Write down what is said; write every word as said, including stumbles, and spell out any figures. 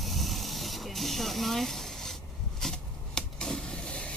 Getting a sharp knife.